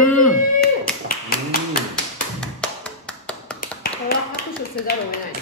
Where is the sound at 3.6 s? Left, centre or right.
Left.